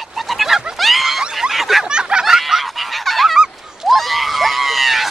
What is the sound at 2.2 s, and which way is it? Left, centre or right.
Fowl, centre.